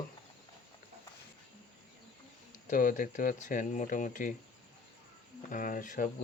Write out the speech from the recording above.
তো দেখতে পাচ্ছেন মোটামুটি সব।